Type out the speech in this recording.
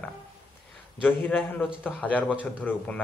না। জহির রায়হান রচিত হাজার বছর ধরে উপন্যাস।